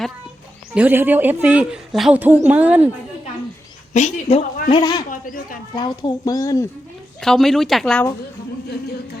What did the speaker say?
เดี๋ยวเดี๋ยวเดี๋ยว FC เราถูกเมิน ไม่เดี๋ยวไม่ได้ เราถูกเมิน เขาไม่รู้จักเรา เจอกัน